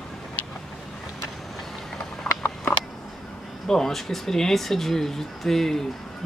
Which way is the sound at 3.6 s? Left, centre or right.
Centre.